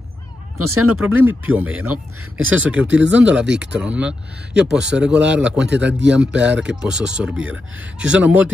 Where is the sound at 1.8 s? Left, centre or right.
Right.